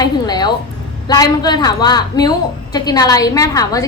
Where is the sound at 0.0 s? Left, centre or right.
Centre.